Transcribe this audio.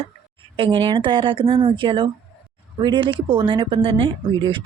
എങ്ങനെയാണ് തയ്യാറാക്കുന്നത് നോക്കിയാലോ. വീഡിയോയിലേക്ക് പോകുന്നതിനൊപ്പം തന്നെ വീഡിയോ.